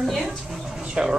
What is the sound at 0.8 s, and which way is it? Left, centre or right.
Speech, centre.